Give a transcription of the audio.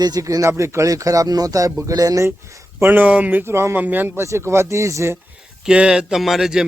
જેથી કરીને આપણી કળી ખરાબ ન થાય, બગડે નહીં. પણ મિત્રો, આમાં મેન પછી એક વાત એ છે કે તમારે જે